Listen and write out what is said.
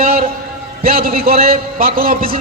বেয়াদবি করে বা কোনো।